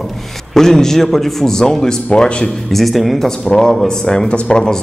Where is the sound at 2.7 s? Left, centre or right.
Centre.